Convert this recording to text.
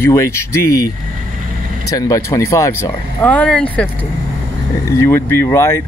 UHD 10 by 25s are? 150. You would be right.